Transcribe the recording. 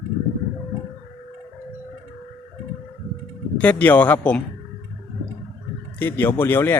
เทศเดียวครับผม เทศเดียวบ่เลี้ยวแล